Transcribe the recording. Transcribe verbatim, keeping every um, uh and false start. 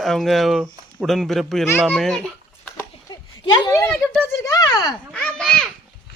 அவங்க உடன்பிறப்பு எல்லாமே. ஏன் நீ கிஃப்ட் வச்சிருக்க?